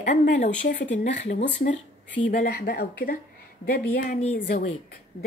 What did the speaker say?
أما لو شافت النخل مثمر في بلح بقى وكده، ده بيعني زواج. ده.